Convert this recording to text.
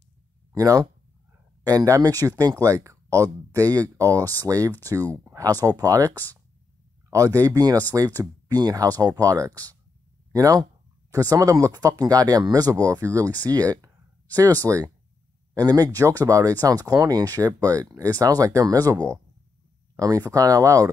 You know? And that makes you think, like, are they a slave to household products? Are they being a slave to being household products? You know? Because some of them look fucking goddamn miserable if you really see it. Seriously. And they make jokes about it. It sounds corny and shit, but it sounds like they're miserable. I mean, for crying out loud.